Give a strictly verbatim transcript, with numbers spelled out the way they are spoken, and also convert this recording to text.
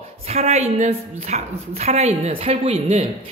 살아있는 사, 살아있는 살고 있는.